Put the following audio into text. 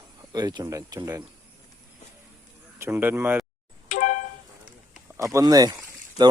ഒരു ചുണ്ടന്മാർ. അപ്പം ഇന്ന്.